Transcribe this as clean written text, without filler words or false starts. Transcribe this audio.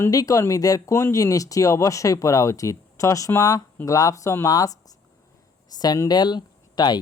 Laundry কর্মীদের কোন জিনিসটি অবশ্যই পরা উচিত? চশমা, গ্লাভস ও মাস্ক, স্যান্ডেল, টাই।